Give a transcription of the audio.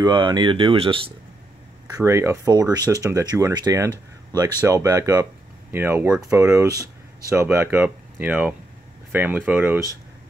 You need to do is just create a folder system that you understand, like cell backup, you know, work photos, cell backup, you know, family photos.